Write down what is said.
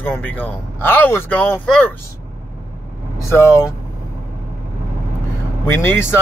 Gonna be gone. I was gone first. So we need